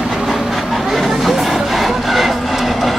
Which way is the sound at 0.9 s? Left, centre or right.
Centre.